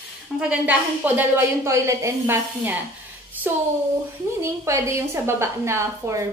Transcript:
Ang kagandahan po, dalawa yung toilet and bath niya. So, meaning pwede yung sa baba na for